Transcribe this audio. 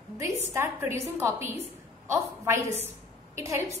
They start producing copies of virus. It helps.